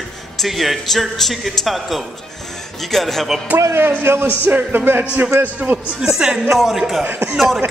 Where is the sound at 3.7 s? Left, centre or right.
Right.